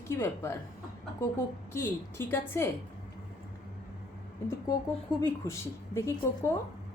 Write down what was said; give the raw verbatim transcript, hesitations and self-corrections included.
কি ব্যাপার কোকো, কি ঠিক আছে? কিন্তু কোকো খুবই খুশি। দেখি কোকো।